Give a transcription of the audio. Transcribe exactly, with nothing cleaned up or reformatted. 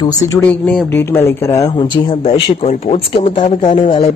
से जुड़े एक नए अपडेट में लेकर आया हूं। जी हां दर्शकों, रिपोर्ट्स के मुताबिक आने वाले।